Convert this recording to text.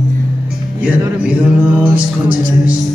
Y he dormido en los coches.